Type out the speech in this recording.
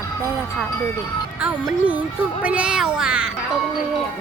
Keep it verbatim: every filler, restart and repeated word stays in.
ได้นะคะ ดูดิ เอ้ามันหนีสุดไปแล้วอ่ะ ตรงนี้